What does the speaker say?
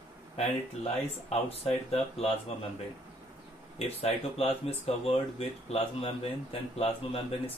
and it lies outside the plasma membrane. If cytoplasm is covered with plasma membrane, then plasma membrane is